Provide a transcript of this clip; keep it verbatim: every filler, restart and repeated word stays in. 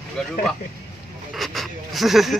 Udah dulu, Bang.